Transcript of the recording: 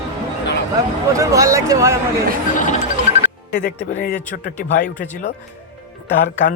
প্রচুর ভালো লাগছে ভাই আমাকে। দেখতে পেলেন এই যে ছোট্ট একটি ভাই উঠেছিল, তার কাণ্ড।